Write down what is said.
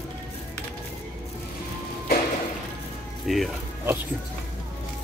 Yeah, ask him.